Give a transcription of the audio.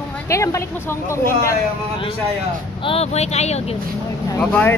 Kailan balik mo sa Hong Kong, Linda? Mabuhay ang mga Bisaya. Oh, buhay kayo, gyud. Mabait.